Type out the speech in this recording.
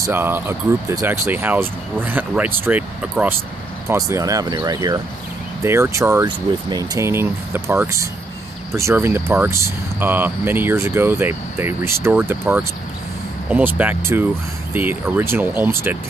A group that's actually housed right straight across Ponce de Leon Avenue right here. They are charged with maintaining the parks, preserving the parks. Many years ago, they restored the parks almost back to the original Olmsted.